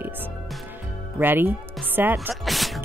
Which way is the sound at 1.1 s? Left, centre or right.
Right.